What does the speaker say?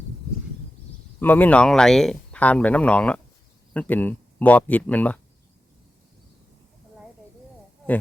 มันมีหนองไหลผ่านไปน้ำหนองเนาะ มันเป็นบ่อปิดแมันบ่ ไหลไปเด้อ